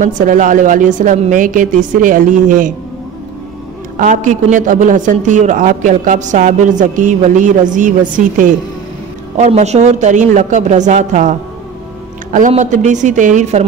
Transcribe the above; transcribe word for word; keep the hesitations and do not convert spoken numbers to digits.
सल्लल्लाहु अलैहि वसल्लम में के तीसरे अली हैं। आपकी कुनियत अबुल हसन थी और आपके अलक़ाब साबिर, ज़की, वली, रज़ी, वसी थे और मशहूर तरीन लक़ब रज़ा था। अल्लामा तबरीसी तहरीर फरमा।